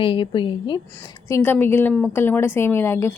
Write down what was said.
అయిపోయాయి. ఇంకా మిగిలిన ముక్కలను కూడా సేమ్ ఇలాగే.